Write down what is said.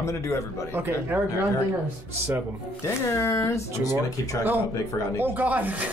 I'm going to do everybody. Okay, Eric, you're on dingers. 7. Dingers! I'm just going to keep track of how big Forgotten Age. Oh, God!